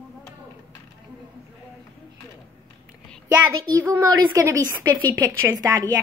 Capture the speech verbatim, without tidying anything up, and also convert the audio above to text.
Yeah, the evil mode is gonna be spiffy pictures dot E X.